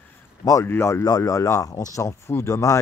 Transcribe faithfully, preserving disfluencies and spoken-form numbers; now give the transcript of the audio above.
Oh là là là là, on s'en fout demain.